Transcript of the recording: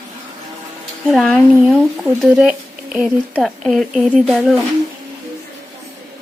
ರಾಣಿಯು ಕುದುರೆ ಏರಿದಳು.